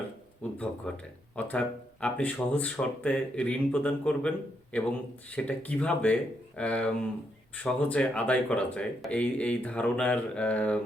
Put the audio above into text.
উদ্ভব ঘটে। অর্থাৎ আপনি সহজ শর্তে ঋণ প্রদান করবেন এবং সেটা কিভাবে সহজে আদায় করা যায়, এই ধারণার।